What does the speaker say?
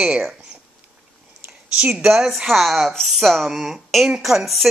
Hair. She does have some inconsistencies.